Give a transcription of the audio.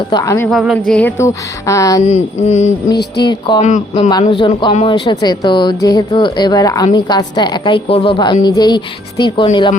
তো আমি ভাবলাম যেহেতু মিষ্টি কম, মানুষজন কমও এসেছে, তো যেহেতু এবার আমি কাজটা একাই করবো, নিজেই স্থির করে নিলাম।